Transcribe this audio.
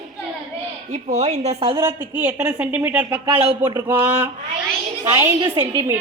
இப்போ இந்த சதுரத்துக்கு எத்தனை சென்டிமீட்டர் பக்க அளவு போட்டிருக்கோம்? 5 சென்டிமீட்டர்.